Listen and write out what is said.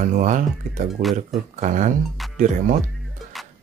Manual, kita gulir ke kanan di remote.